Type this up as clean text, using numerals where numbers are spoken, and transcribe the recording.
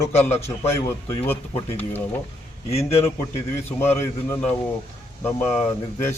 2.25 ಲಕ್ಷ ರೂಪಾಯಿ ಇವತ್ತು ಕೊಟ್ಟಿದ್ದೀವಿ ನಾವು. ಈ ಹಿಂದೆನೂ ಕೊಟ್ಟಿದ್ದೀವಿ. ಸುಮಾರು ಇದನ್ನು ನಾವು ನಮ್ಮ ನಿರ್ದೇಶನ.